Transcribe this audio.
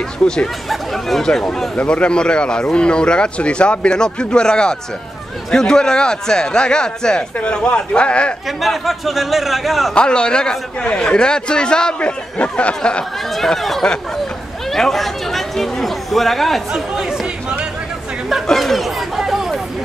Scusi, un secondo, le vorremmo regalare un ragazzo disabile, no, più due ragazze. Più due ragazze, ragazze! Che me ne faccio delle ragazze? Allora, il ragazzo disabile! Due ragazzi? Sì, ma le ragazze che me.